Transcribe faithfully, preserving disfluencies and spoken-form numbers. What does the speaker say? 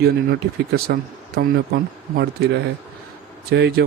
વિડીયોની નોટિફિકેશન તમને પણ મળતી રહે. જય જવાન.